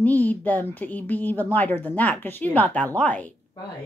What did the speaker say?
Need them to be even lighter than that because she's not that light. Right.